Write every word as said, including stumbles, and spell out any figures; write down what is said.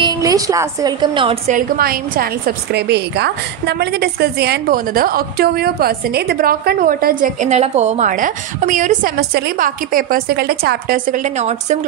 English ക്ലാസ്സുകൾക്കും നോട്ട്സുകൾക്കുമായും channel subscribe ചെയ്യുക. നമ്മളിന്ന് discuss ചെയ്യാൻ പോകുന്നത് ഒക്ടോവിയോ പേഴ്സിന്റെ the broken water jug എന്നുള്ള പോമാണ്. അപ്പം ഈ ഒരു സെമസ്റ്ററിൽ ബാക്കി പേപ്പേഴ്സുകളുടെ ചാപ്റ്റേഴ്സുകളുടെ നോട്ട്സും.